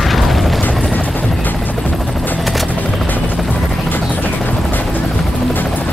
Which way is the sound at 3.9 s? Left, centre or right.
Left.